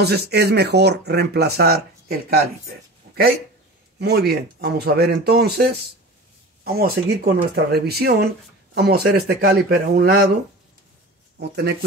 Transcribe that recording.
Entonces es mejor reemplazar el caliper, ¿ok? Muy bien, vamos a ver entonces. Vamos a seguir con nuestra revisión. Vamos a hacer este caliper a un lado. Vamos a tener cuidado.